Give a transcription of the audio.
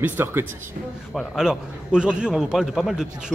Mister Coty. Voilà. Alors, aujourd'hui, on va vous parler de pas mal de petites choses.